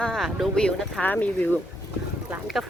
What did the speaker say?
ดูวิวนะคะ มีวิว ร้านกาแฟ